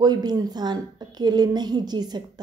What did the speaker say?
कोई भी इंसान अकेले नहीं जी सकता।